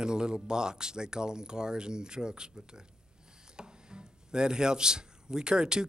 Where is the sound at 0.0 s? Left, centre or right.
Right.